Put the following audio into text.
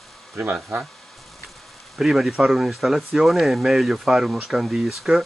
Prima di fare un'installazione è meglio fare uno ScanDisk.